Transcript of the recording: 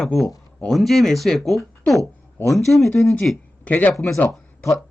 하고 언제 매수했고 또 언제 매도했는지 계좌 보면서 더.